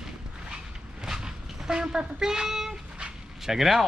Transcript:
Check it out.